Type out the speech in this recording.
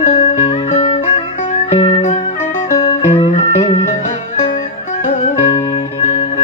(no speech)